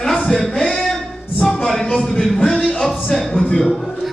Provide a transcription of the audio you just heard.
And I said, man, somebody must have been really upset with him.